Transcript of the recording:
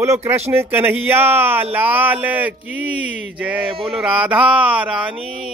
बोलो कृष्ण कन्हैया लाल की जय, बोलो राधा रानी।